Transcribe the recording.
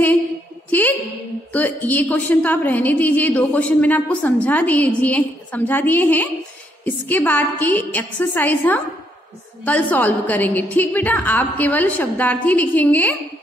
ठीक, तो ये क्वेश्चन तो आप रहने दीजिए, दो क्वेश्चन मैंने आपको समझा दिए हैं। इसके बाद की एक्सरसाइज हम कल सॉल्व करेंगे। ठीक बेटा, आप केवल शब्दार्थ ही लिखेंगे।